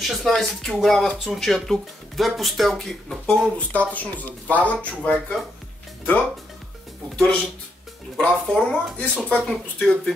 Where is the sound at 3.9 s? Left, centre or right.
Left.